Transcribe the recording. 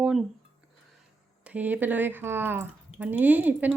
น เทไปเลยค่ะ วันนี้เป็น